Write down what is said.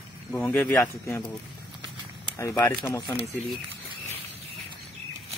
घोंघे भी आ चुके हैं बहुत, अभी बारिश का मौसम इसीलिए।